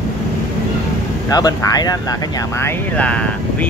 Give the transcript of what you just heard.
Đó, bên phải đó là cái nhà máy là.